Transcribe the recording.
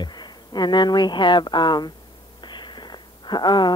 And then we have.